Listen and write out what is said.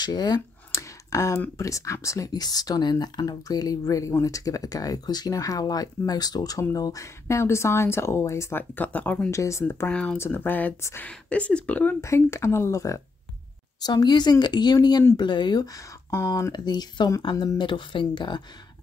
Year. But it's absolutely stunning, and I really, really wanted to give it a go because you know how like most autumnal nail designs are always like got the oranges and the browns and the reds. This is blue and pink and I love it. So I'm using Union Blue on the thumb and the middle finger.